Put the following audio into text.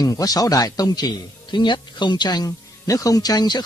Có 6 đại tông chỉ. Thứ nhất, không tranh. Nếu không tranh sẽ